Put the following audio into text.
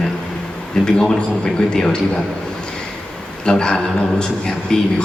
น้ำปิงว่ามันคงเป็นก๋วยเตี๋ยวที่แบบ เราทานแล้วเรารู้สึก happy มี